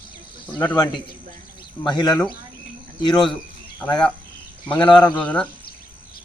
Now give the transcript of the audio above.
ఉన్నటువంటి మహిళలు ఈరోజు అనగా మంగళవారం రోజున.